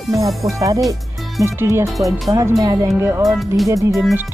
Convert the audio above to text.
में आपको सारे मिस्टीरियस पॉइंट समझ में आ जाएंगे और धीरे धीरे।